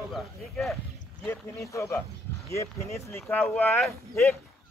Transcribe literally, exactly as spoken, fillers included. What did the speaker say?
होगा, ठीक है, ये फिनिश होगा, ये फिनिश लिखा हुआ है, ठीक।